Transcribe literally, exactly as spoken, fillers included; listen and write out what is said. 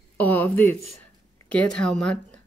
All of this, guess how much?